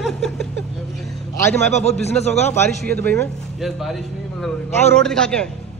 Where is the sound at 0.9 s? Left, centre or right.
Centre.